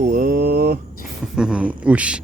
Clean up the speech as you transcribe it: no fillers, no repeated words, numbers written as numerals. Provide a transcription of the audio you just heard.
Ush.